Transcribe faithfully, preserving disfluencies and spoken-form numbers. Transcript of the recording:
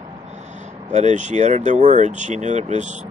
But as she uttered the words, she knew it was.